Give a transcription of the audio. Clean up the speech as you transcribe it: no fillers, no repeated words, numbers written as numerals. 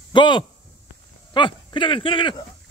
Go! 아, 그냥, 그냥, 그냥, 그냥.